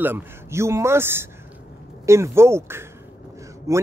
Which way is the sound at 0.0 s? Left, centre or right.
Centre.